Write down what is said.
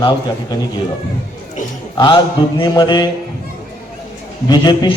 नाव त्या ठिकाणी गेलं. आज दुधनीमध्ये बीजेपी.